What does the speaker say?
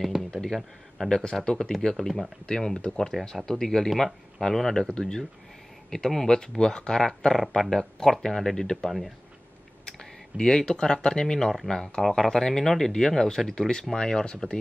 Ini tadi kan nada ke-1, ke-3, ke-5 itu yang membentuk chord ya. 1, 3, 5, lalu nada ke-7 itu membuat sebuah karakter pada chord yang ada di depannya. Dia itu karakternya minor. Nah, kalau karakternya minor dia nggak usah ditulis mayor seperti